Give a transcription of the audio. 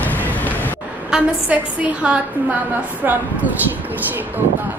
I'm a sexy hot mama from Coochie Coochie Obama.